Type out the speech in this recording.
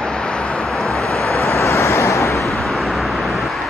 (no speech)